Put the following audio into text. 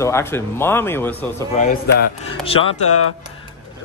So actually, Mommy was so surprised that Shanta